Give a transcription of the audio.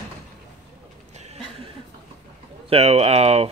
So